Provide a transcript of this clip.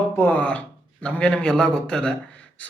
ನಮಗೆ ನಿಮಗೆಲ್ಲ ಗೊತ್ತಿದೆ.